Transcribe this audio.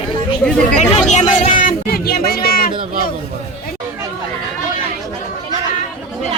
850 ரூபா, 150 ரூபா.